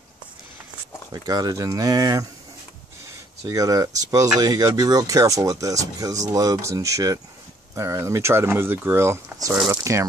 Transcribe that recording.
So I got it in there. So you gotta, supposedly you gotta be real careful with this because of lobes and shit. Alright, let me try to move the grill. Sorry about the camera.